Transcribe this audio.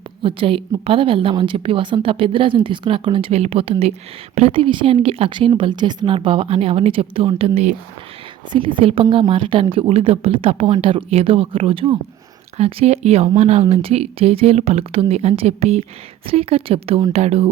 వచ్చాయి, నువ్వు పద వెళ్దాం అని చెప్పి వసంత పెద్దిరాజుని తీసుకుని అక్కడి నుంచి వెళ్ళిపోతుంది. ప్రతి విషయానికి అక్షయ్ని బలి చేస్తున్నారు బావ అని అవని చెప్తూ ఉంటుంది. శిలి శిల్పంగా మారటానికి ఉలి దెబ్బలు తప్పవంటారు. ఏదో ఒకరోజు అక్షయ ఈ అవమానాల నుంచి జేజేలు పలుకుతుంది అని చెప్పి శ్రీకర్ చెప్తూ ఉంటాడు.